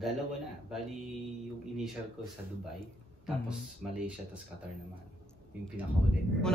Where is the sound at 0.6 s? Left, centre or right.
Centre.